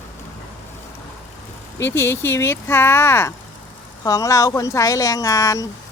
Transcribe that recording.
วิถีชีวิตค่ะ ของเราคนใช้แรงงาน